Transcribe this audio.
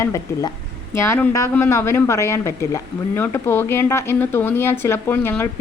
പറ്റില്ല. ഞാനുണ്ടാകുമെന്ന് അവനും പറയാൻ പറ്റില്ല. മുന്നോട്ട് പോകേണ്ട എന്ന് തോന്നിയാൽ ചിലപ്പോൾ ഞങ്ങൾ.